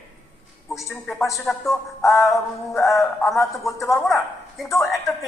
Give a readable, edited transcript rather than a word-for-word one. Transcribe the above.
Question paper সেটা তো আমরা তো বলতে পারবো না, কিন্তু একটা।